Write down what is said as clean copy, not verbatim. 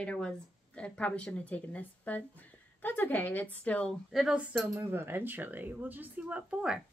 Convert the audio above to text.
Was I probably shouldn't have taken this, but that's okay. It'll still move eventually. We'll just see what for.